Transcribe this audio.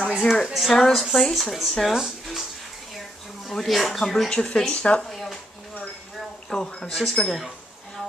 We're here at Sarah's place, at Sarah. Over here at Kombucha Fizzed Up. Oh, I was just going to.